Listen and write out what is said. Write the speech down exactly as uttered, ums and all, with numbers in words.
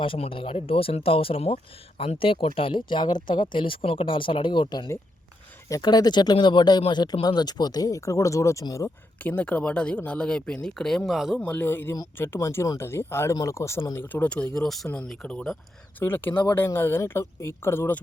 అవకాశం ఉంటుంది కాబట్టి డోస్ ఎంత అవసరమో అంతే కొట్టాలి. జాగ్రత్తగా తెలుసుకుని ఒక నాలుగు సార్లు అడిగి కొట్టండి. ఎక్కడైతే చెట్ల మీద పడ్డాయి మా చెట్లు మాత్రం చచ్చిపోతాయి. ఇక్కడ కూడా చూడొచ్చు మీరు, కింద ఇక్కడ పడ్డది నల్లగా అయిపోయింది. ఇక్కడ ఏం కాదు, మళ్ళీ ఇది చెట్టు మంచిగా ఉంటుంది. ఆడి మొలక వస్తుంది, ఇక్కడ చూడొచ్చు, ఎగురు వస్తుంది ఇక్కడ కూడా. సో ఇట్లా కింద పడ్డ ఏం కాదు, కానీ ఇట్లా ఇక్కడ చూడొచ్చు.